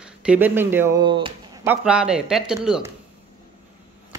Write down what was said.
Thì bên mình đều bóc ra để test chất lượng.